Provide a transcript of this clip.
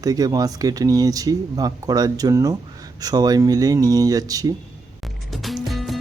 থেকে বাঁশ কেটে নিয়েছি বাঁক করার জন্য, সবাই মিলে নিয়ে যাচ্ছি।